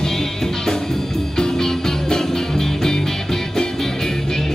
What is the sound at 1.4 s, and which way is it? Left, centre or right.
Music, centre.